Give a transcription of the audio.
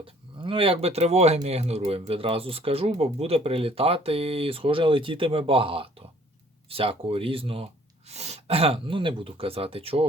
Ну, якби тривоги не ігноруємо, відразу скажу, бо буде прилітати і, схоже, летітиме багато. Всякого різного. Ну, не буду казати, чого.